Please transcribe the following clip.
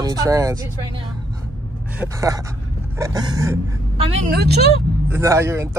Any trans. Bitch right now. I'm in neutral? Nah, you're in.